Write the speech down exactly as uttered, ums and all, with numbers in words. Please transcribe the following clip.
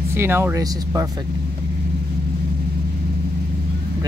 See, now race is perfect.